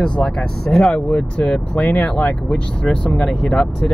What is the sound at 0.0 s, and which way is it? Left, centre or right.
Speech, centre.